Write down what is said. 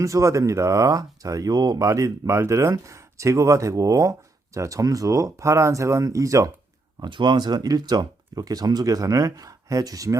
점수가 됩니다. 자, 요 말들은 제거가 되고, 자, 점수 파란색은 2점, 주황색은 1점, 이렇게 점수 계산을 해 주시면.